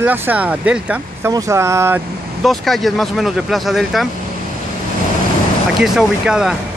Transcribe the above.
Plaza Delta, estamos a dos calles más o menos de Plaza Delta. Aquí está ubicada.